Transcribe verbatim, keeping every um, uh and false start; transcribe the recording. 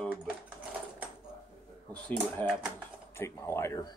But we'll see what happens. Take my lighter.